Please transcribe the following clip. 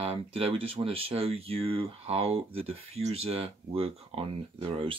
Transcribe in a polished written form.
Today we just want to show you how the diffuser work on the rose.